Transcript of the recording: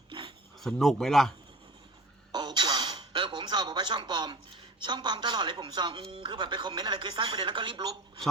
สนุกไหมล่ะ โอ้กวางเออผมซอบอกว่าช่องปลอม ช่องปลอมตลอดเลยผมซองคือแบบไปคอมเมนต์อะไรคือสร้างประเด็นแล้วก็รีบลบ